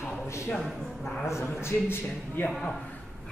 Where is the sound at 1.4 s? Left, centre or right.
Left.